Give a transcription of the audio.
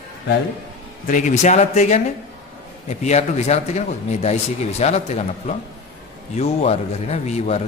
පැහැදිලි? ඒතර ඒකේ විශාලත්වය කියන්නේ මේ PR2 විශාලත්වය කියන්නේ කොහොමද? මේ දෛශිකයේ විශාලත්වය ගන්න පුළුවන් U වර්ග ඍණ V වර්ග.